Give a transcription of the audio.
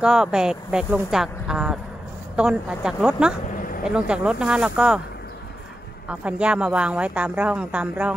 ก็แบกลงจาก ต้นจากรถเนาะแบกลงจากรถนะคะแล้วก็ เอาพันหญ้ามาวางไว้ตามร่องตามร่อง